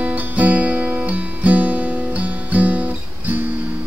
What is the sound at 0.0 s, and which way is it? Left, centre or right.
Music, right.